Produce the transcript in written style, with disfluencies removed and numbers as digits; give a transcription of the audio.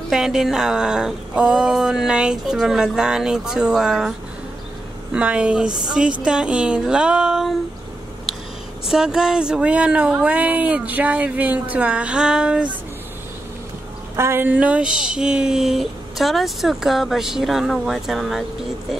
Spending our all night Ramadhani to my sister-in-law. So guys, we are on our way driving to our house. I know she told us to go, but she don't know what time I might be there.